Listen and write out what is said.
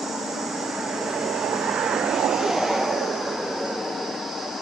(no speech)